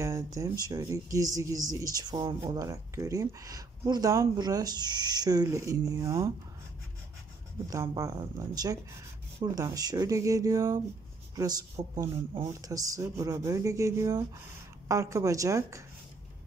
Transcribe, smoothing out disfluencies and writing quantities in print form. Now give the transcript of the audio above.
Geldim. Şöyle gizli gizli iç form olarak göreyim. Buradan burası şöyle iniyor. Buradan bağlanacak. Buradan şöyle geliyor. Burası poponun ortası. Bura böyle geliyor. Arka bacak.